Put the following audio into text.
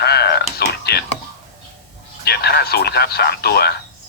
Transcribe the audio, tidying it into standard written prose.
507 750ครับสามตัว